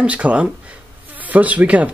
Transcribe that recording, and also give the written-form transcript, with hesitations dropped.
Club. First we have.